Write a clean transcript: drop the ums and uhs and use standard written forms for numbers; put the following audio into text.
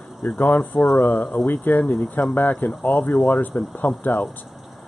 You're gone for a weekend and you come back and all of your water's been pumped out.